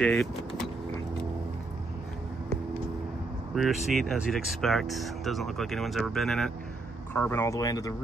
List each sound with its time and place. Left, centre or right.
0.0 s speech: centre
3.5 s speech: centre